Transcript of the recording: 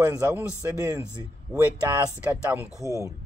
Wenza umsebenzi wetasi katamkhulu.